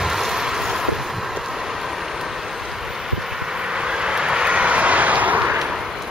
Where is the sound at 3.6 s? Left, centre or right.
Right.